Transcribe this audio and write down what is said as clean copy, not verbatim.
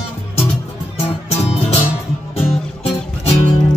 (no speech)